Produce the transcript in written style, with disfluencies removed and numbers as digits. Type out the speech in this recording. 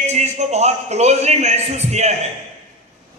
चीज को बहुत क्लोजली महसूस किया है।